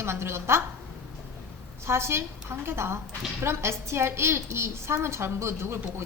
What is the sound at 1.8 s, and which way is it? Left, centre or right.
A woman's voice, right.